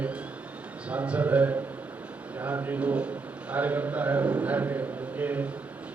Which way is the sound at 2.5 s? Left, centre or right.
Right.